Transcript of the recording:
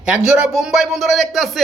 একজোড়া বোম্বাই বন্ধুরা দেখতেছে।